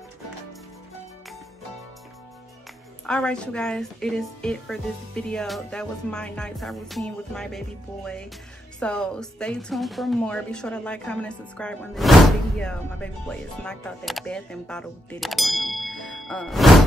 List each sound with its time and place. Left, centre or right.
3.1 s a woman's voice: centre